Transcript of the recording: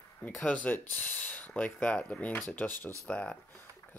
Because it's like that, that means it just does that. Because